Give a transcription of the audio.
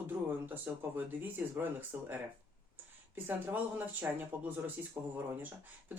2-ї мотострілкової дивізії Збройних сил РФ. Після нетривалого навчання поблизу російського Воронежа.